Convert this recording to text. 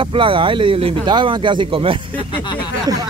Plaga, ay, le digo, los invitados van a quedar sin comer.